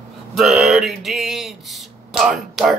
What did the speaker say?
Dirty deeds done dirt.